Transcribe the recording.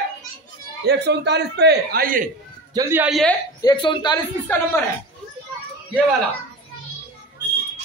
139 पे आइए, जल्दी आइए। 139 किसका नंबर है? ये वाला।